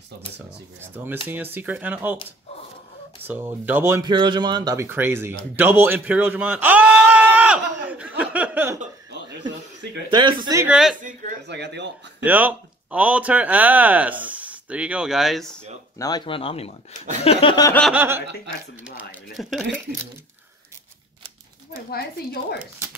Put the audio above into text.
Still missing a secret. Still missing a secret and an alt. So double Imperialdramon, that'd be crazy. Double Imperialdramon. Oh! Oh, there's a secret. There's a secret. Secret. I got the alt. Yep. Alter S. There you go, guys. Yep. Now I can run Omnimon. I think that's mine. Wait, why is it yours?